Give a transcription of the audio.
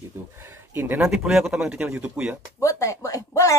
Gitu. Ini nanti boleh aku tambah di channel YouTubeku ya. Boleh, boleh.